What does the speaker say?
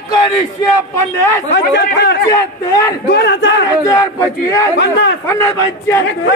1950, 75, 2000, 25, 50, 50, 75.